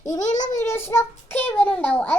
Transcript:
ഇനിയുള്ള വീഡിയോസിലൊക്കെ ഇവനുണ്ടാവും.